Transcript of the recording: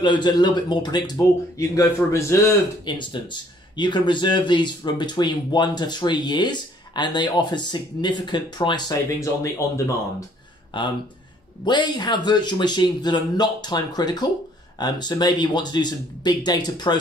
Workloads are a little bit more predictable, you can go for a reserved instance. You can reserve these from between 1 to 3 years, and they offer significant price savings on the on-demand. Where you have virtual machines that are not time critical, so maybe you want to do some big data